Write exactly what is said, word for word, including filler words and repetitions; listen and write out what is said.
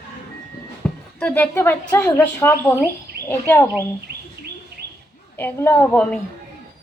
তো দেখতে পাচ্ছ এগুলো সব বমি, এটাও বমি, এগুলোও বমি।